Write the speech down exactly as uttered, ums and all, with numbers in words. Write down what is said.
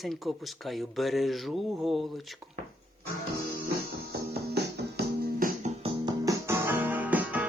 Опускаю, бережу голочку.